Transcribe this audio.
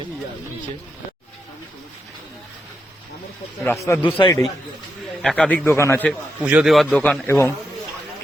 নিচে। রাস্তার দু সাইডেই একাধিক দোকান আছে, পুজো দেওয়ার দোকান এবং।